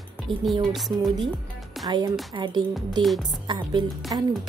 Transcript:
In your smoothie, I am adding dates, apple and